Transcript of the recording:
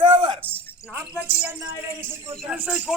தேவர் 48,000 ரிஷி கூட்டம்.